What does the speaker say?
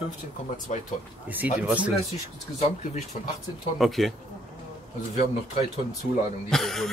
15,2 Tonnen. Ihr seht, was zulässiges Gesamtgewicht von 18 Tonnen. Okay. Also wir haben noch 3 Tonnen Zuladung, die wir holen.